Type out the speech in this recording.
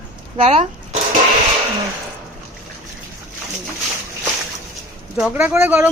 দাঁড়া, ঝগড়া করে গরম।